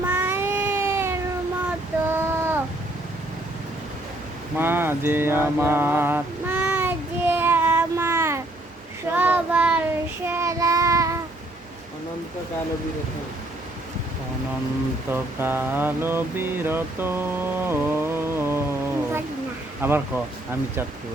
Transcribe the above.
মায়ের মতো। মা যে আমার, মা যে আমার সবার সেরা। অনন্তকাল বিরত। অনন্তকাল বিরত। পারি না। আবার ক, আমি চাঁদপুর।